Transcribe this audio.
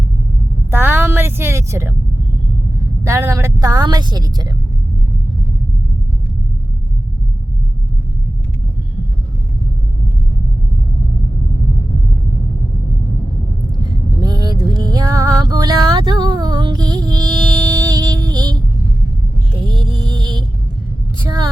താമരശ്ശേരി ചുരം. ഇതാണ് നമ്മുടെ താമരശ്ശേരി ചുരം. मैं दुनिया बुला दूंगी तेरी.